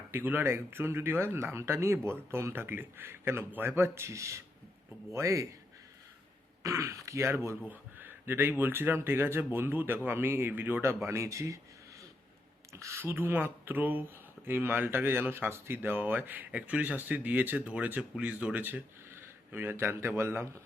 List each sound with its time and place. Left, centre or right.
0.1 s speech: right
6.6 s speech: right
7.7 s speech: right
12.8 s speech: right